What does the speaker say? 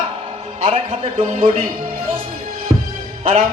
আর এক হাতে ডুম্বুরি। আর।